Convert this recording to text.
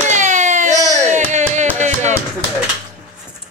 Yay! Nice shower today.